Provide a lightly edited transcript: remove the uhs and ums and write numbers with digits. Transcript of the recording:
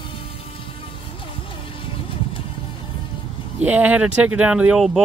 Yeah, I had to take her down to the old bull.